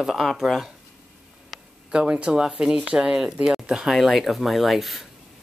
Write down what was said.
Of opera. Going to La Fenice, the highlight of my life.